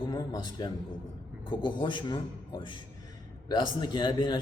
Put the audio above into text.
Mu, maskülen bir koku. Koku hoş mu? Hoş. Ve aslında genel beğeni.